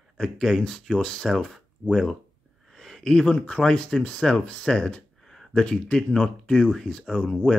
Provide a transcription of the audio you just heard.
against your self-will. Even Christ himself said that he did not do his own will.